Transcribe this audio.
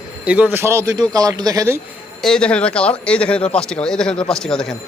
এইগুলো একটু সরাও তো, একটু কালারটা দেখাই দিই। এই দেখেন এটা কালার, এই দেখেন এটা পাঁচটি কালার, এই দেখেন এটা পাঁচটি কালার দেখেন।